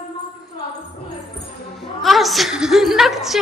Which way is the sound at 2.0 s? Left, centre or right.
Centre.